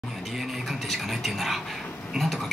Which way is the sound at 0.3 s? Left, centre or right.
Centre.